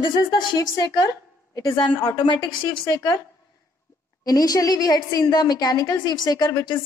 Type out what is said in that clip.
This is the sheaf shaker. It is an automatic sheaf shaker. Initially, we had seen the mechanical sheaf shaker, which is